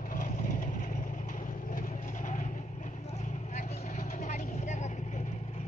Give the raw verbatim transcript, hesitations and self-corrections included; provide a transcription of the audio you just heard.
ଗାଡ଼ି।